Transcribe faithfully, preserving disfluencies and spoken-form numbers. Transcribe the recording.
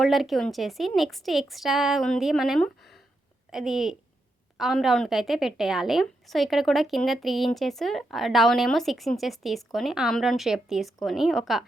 షోల్డర్కి ఉంచేసి next extra ఉంది మనము అది ఆర్మ్ రౌండ్కి అయితే పెట్టేయాలి. సో ఇక్కడ కూడా కింద three inches, down ఏమో సిక్స్ ఇంచెస్ తీసుకొని arm round shape తీసుకొని ఒక.